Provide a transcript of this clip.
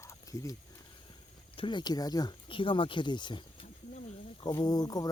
길이 둘레길이 아주 기가 막히게 돼 있어요. 꼬불꼬불.